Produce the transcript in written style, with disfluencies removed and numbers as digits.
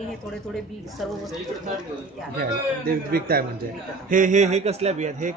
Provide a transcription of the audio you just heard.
हे थोडे थोडे बी सर्व वस्तू घ्यायला ते विकताय म्हणजे. हे हे हे कसल्या बिया आहेत? हे?